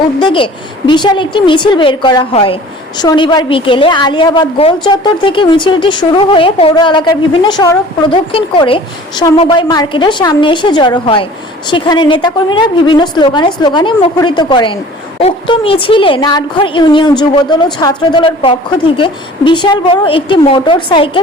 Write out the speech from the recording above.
উদ্যোগে বিশাল একটি মিছিল বের করা হয়। শনিবার বিকেলে আলিয়াবাদ গোল চত্বর থেকে মিছিলটি শুরু হয়ে পৌর এলাকার বিভিন্ন সড়ক প্রদক্ষিণ করে সমবায় মার্কেটের সামনে এসে জড়ো হয়। সেখানে নেতাকর্মীরা বিভিন্ন স্লোগানে স্লোগানে মুখরিত করেন। উক্ত মিছিলে নাটঘর ইউনিয়ন যুবদল ও ছাত্রদলের পক্ষ থেকে বিশাল বড় একটি মোটর সাইকেল।